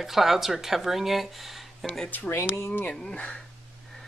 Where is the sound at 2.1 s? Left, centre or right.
Left.